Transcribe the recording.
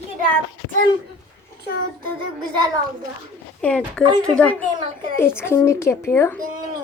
Yaptım. Çok da güzel oldu. Evet, Göktuğ da Ay, özür dilerim arkadaşlar. etkinlik yapıyor. Benim.